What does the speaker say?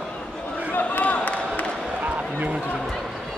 아, 비명을 지릅니다.